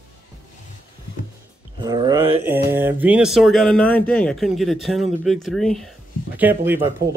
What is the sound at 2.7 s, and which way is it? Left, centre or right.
Speech, centre.